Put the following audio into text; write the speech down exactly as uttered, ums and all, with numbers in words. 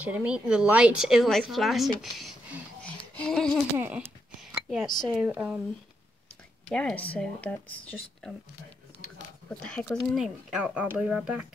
Kidding me? The light is like flashing. Yeah, so, um, yeah, so that's just, um, what the heck was the name? I'll, I'll be right back.